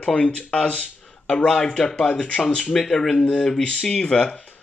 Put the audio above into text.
Point as arrived at by the transmitter and the receiver.